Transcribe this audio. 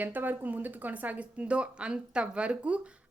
ఎంతవరకు ముందుకు కొనసాగిస్తుందో అంతవరకు.